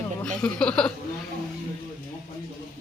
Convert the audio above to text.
হ'ব।